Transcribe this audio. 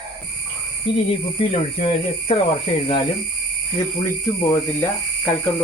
ഇതിനി കുപ്പിയിലൊഴിച്ച് എത്ര വർഷം ഇരുന്നാലും ഇത് പുളിച്ചും പോകത്തില്ല, കൽക്കണ്ടം.